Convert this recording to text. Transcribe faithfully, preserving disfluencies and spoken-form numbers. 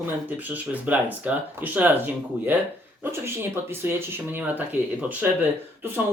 Dokumenty przyszły z Brańska. Jeszcze raz dziękuję. No oczywiście nie podpisujecie się, bo nie ma takiej potrzeby. Tu są